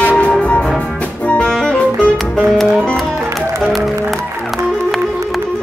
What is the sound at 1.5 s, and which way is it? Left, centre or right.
Music, centre.